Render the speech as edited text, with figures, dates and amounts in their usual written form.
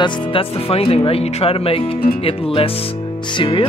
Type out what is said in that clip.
That's the funny thing, right? You try to make it less serious.